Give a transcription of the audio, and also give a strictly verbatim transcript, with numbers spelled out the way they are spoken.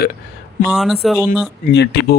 മാനസ ഒന്ന് ഞെട്ടിപ്പോ.